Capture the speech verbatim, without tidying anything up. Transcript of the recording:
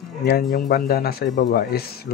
Yan, yung banda na sa ibaba is.